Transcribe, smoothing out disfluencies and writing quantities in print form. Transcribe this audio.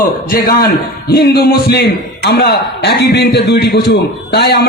যে গান, হিন্দু মুসলিম আমরা একই বৃন্তে দুইটি কুসুম। তাই আমরা।